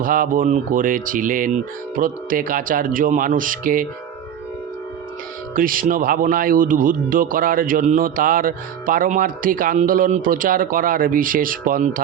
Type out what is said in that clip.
উদ্ভাবন করেছিলেন। প্রত্যেক আচার্য মানুষকে কৃষ্ণ ভাবনায় উদ্বুদ্ধ করার জন্য তার পারমার্থিক আন্দোলন প্রচার করার বিশেষ পন্থা।